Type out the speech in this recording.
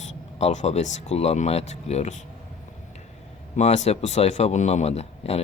Alfabesi kullanmaya tıklıyoruz. Maalesef bu sayfa bulunamadı. Yani.